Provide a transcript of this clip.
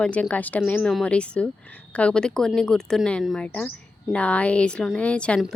కొంచెం కష్టమే మెమొరీస్, కాకపోతే కొన్ని గుర్తున్నాయి అన్నమాట. అండ్ ఆ ఏజ్లోనే.